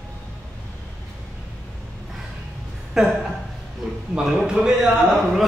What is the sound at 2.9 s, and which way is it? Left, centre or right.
Speech, centre.